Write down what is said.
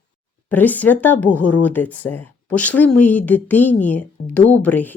Пресвята Богородице, пошли моїй дитині добрих.